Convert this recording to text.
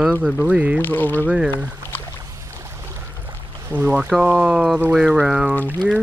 I believe, over there. We walked all the way around here.